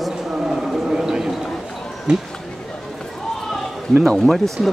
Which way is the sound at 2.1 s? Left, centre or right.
Centre.